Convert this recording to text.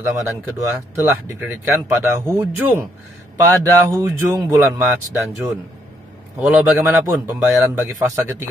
Pertama dan kedua telah dikreditkan pada hujung bulan Mac dan Jun. Walau bagaimanapun, pembayaran bagi fasa ketiga.